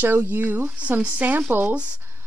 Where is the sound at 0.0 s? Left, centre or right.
Right.